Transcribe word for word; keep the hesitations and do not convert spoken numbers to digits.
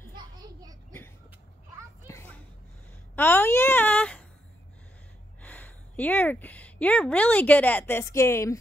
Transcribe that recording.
Oh yeah. You're, you're really good at this game.